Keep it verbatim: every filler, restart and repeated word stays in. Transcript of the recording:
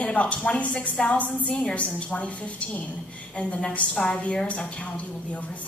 Had about twenty-six thousand seniors in twenty fifteen. In the next five years, our county will be over